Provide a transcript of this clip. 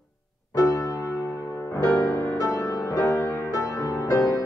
(no speech)